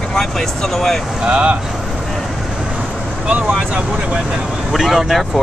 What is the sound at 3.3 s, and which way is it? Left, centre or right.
Speech, right.